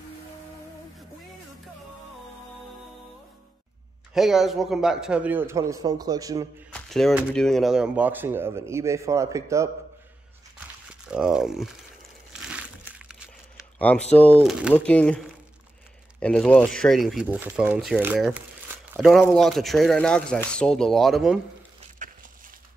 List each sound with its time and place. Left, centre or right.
4.1 s speech: centre
6.7 s speech: centre
11.1 s speech: centre
12.3 s crumpling: centre
14.4 s speech: centre